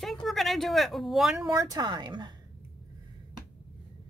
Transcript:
I think we're going to do it one more time.